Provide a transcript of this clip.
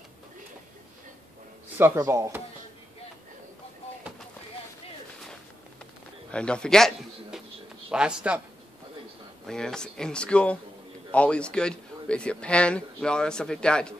Soccer ball. And don't forget, last up, when you're in school, always good with your pen and all that stuff like that.